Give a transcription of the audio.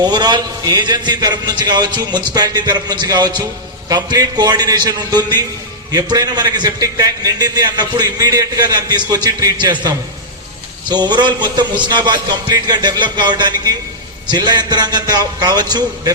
Overall agency తరపు నుంచి కావచ్చు, మున్సిపాలిటీ తరపు నుంచి కావచ్చు, కంప్లీట్ కోఆర్డినేషన్ ఉంటుంది. ఎప్పుడైనా మనకి సెప్టిక్ ట్యాంక్ నిండింది అన్నప్పుడు ఇమ్మీడియట్ గా దాన్ని తీసుకొచ్చి ట్రీట్ చేస్తాము. సో ఓవరాల్ మొత్తం హుస్నాబాద్ కంప్లీట్ గా డెవలప్ కావడానికి జిల్లా యంత్రాంగం కావచ్చు,